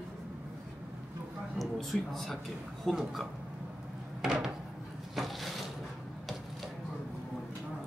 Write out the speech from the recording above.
그리고 sweet 사케 호노카.